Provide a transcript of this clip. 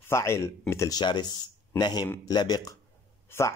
فعل مثل شرس، نهم، لبق.